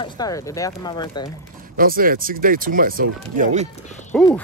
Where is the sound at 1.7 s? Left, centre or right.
Right.